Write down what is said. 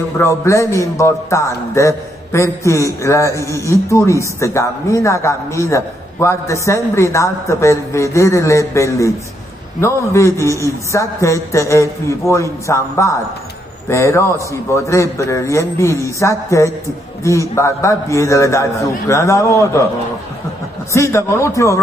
Un problema importante perché il turista cammina, cammina, guarda sempre in alto per vedere le bellezze, non vedi il sacchetto e ti puoi inciampare, però si potrebbero riempire i sacchetti di barbabietola da zucchero. Una volta. Sindaco, l'ultimo.